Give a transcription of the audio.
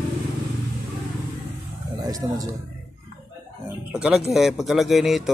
Ayan, ayos naman siya. Ayan. Pagkalagay nito,